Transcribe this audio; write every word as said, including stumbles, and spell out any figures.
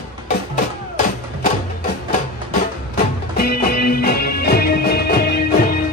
(no speech)